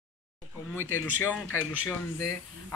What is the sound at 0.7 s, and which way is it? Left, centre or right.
Speech, left.